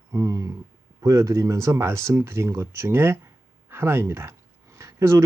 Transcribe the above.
보여드리면서 말씀드린 것 중에 하나입니다. 그래서 우리